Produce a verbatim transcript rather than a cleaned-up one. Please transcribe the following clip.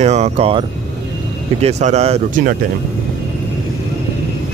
घर, क्योंकि सारा रूटीन टाइम।